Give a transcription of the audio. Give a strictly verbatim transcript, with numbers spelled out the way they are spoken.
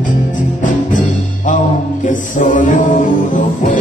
Aunque solo uno fuera.